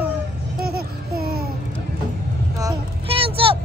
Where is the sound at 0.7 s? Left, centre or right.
Right.